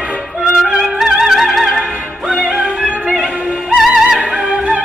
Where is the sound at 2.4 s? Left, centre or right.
Right.